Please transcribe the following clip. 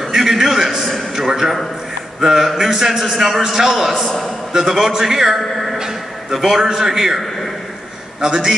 You can do this, Georgia. The new census numbers tell us that the votes are here, the voters are here. Now, the